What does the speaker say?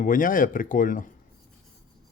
Воняє прикольно.